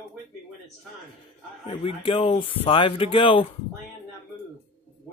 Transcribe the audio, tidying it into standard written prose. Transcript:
Here we go, 5 to go.